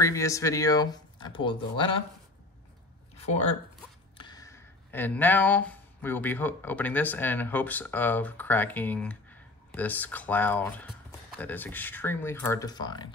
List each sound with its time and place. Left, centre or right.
0.0 s speech: centre
3.2 s a sound: left
4.2 s speech: centre